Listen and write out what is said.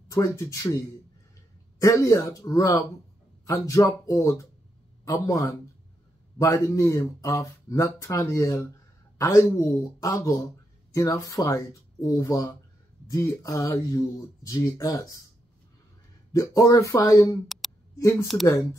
23, Elliott robbed and dropped out a man by the name of Nathaniel Aiwo Ago in a fight over DRUGS. The horrifying incident